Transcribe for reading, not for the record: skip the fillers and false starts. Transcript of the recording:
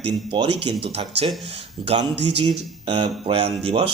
দিন পরই কিন্তু থাকছে গান্ধীজির প্রয়াণ দিবস।